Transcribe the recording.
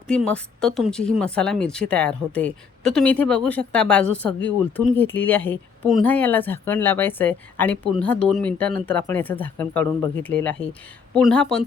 ती मस्त तुमची ही मसाला मिरची तयार होते. तर तुम्ही इथे बघू शकता, बाजू सगळी उलथून घेतलेली आहे. पुन्हा याला झाकण लावायचं आहे आणि पुन्हा 2 मिनटानंतर आपण याचं झाकण काढून बघितलेलं आहे. पुन्हा आपण.